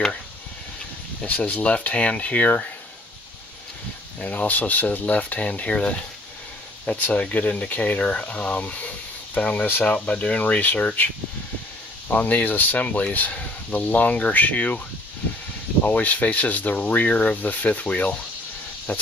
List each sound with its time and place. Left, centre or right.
1.2 s speech: left
4.2 s speech: left
12.1 s speech: left
15.8 s speech: left